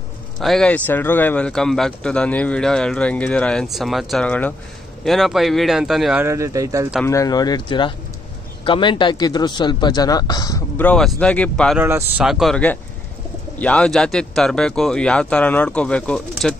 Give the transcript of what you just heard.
Hi guys, ಎಲ್ರಿಗೂ welcome back to the new video. ಎಲ್ಲರೂ ಹೆಂಗಿದ್ದೀರಾ, ಏನು ಸಮಾಚಾರಗಳು, ಏನಪ್ಪ ಈ ವಿಡಿಯೋ ಅಂತ ನೀವು ಆಲ್ರೆಡಿ ಟೈಟಲ್ ತಮ್ಮನೇಲಿ ನೋಡಿರ್ತೀರ. ಕಮೆಂಟ್ ಹಾಕಿದ್ರು ಸ್ವಲ್ಪ ಜನ, ಬ್ರೋ ಹೊಸದಾಗಿ ಪಾರಿವಾಳ ಸಾಕೋರ್ಗೆ ಯಾವ ಜಾತಿ ತರಬೇಕು, ಯಾವ ಥರ ನೋಡ್ಕೋಬೇಕು,